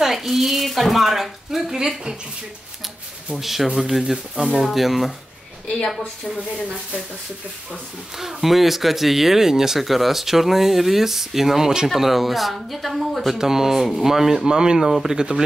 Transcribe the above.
И кальмары. Ну и креветки чуть-чуть. Вообще выглядит обалденно. И я больше чем уверена, что это супер вкусно. Мы с Катей ели несколько раз черный рис, и нам очень понравилось. Да, где-то мы очень Поэтому маминого приготовления.